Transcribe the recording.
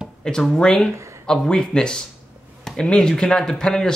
It's a ring of weakness. It means you cannot depend on your.